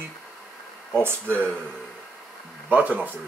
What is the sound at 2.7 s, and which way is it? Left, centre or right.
Speech, right.